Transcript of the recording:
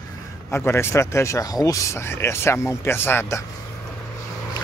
Agora, a estratégia russa, essa é a mão pesada.